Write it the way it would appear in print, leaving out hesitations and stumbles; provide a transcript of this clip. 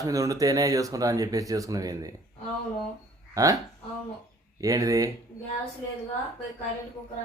మీద వండితేనే చేసుకుంటా అని చెప్పేసి చేసుకునేది ఏంది? అవును. ఆ? అవును. ఏంటిది? గ్యాస్ లేదుగా, పోయి కరెంట్ కుక్కర్.